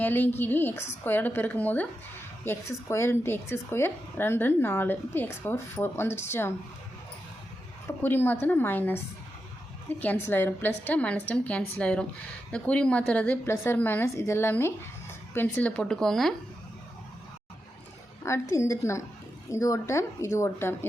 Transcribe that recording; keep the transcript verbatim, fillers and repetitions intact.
மேலேயும் கீழேயும் எக்ஸ் ஸ்கொயரோட பெருக்கும் போது x square into x square ரெண்டு ரெண்டு நாலு. இப்போ X power four வந்துடுச்சா? இப்போ குறி மாற்றினா மைனஸ், இது கேன்சல் ஆயிரும். Plus term minus term cancel ஆயிரும். இந்த குறி மாற்றுறது, plus R minus, இது எல்லாமே பென்சிலில் போட்டுக்கோங்க. அடுத்து இந்த டேர்ம், இது ஒரு டேர்ம், இது ஒரு டேர்ம்.